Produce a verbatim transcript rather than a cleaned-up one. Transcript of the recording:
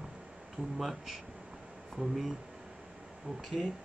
Too much for me. Okay.